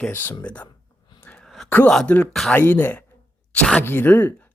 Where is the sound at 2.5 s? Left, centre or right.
Left.